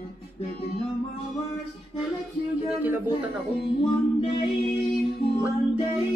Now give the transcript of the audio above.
Kinikilabutan ako. One day, one day.